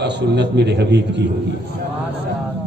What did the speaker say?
सुन्नत मेरे हबीब की होगी।